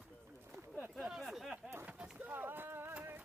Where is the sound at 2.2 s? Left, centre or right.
Right.